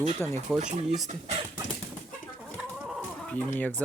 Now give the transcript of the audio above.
Тут не хоче їсти. Півні як